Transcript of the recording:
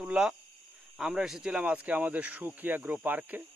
আমরা এসেছিলাম আজকে আমাদের সুখী অ্যাগ্রো পার্কে।